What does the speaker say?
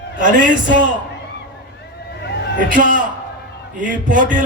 కనీసం ఇట్లా ఈ పోటీలు.